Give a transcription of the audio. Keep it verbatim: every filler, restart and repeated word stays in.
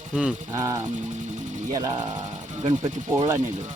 हम्म. हा, याला गणपती पोळला नेलं.